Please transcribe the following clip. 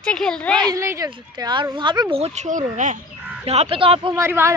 खेल रहे हैं। नहीं चल सकते यार, वहाँ पे बहुत शोर हो रहा है। यहाँ पे तो आपको हमारी बात।